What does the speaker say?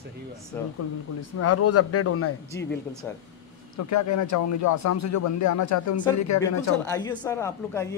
सही बात। बिल्कुल बिल्कुल, इसमें हर रोज़ अपडेट होना है। जी बिल्कुल सर। तो क्या कहना चाहोगे, जो आसाम से जो बंदे आना चाहते हैं उनके लिए क्या कहना चाहोगे? आइए सर, आप लोग आइए।